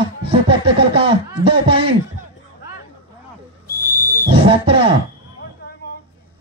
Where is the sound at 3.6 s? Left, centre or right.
Left.